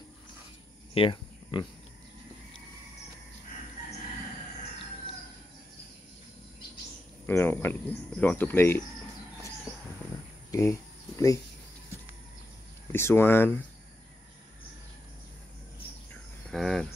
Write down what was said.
Here. You want to play? Okay, play. This one. And.